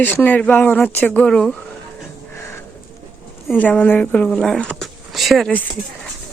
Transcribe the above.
কৃষ্ণের বাহন হচ্ছে গরু। এই যে আমাদের গরুগুলা শুয়ে রয়েছে।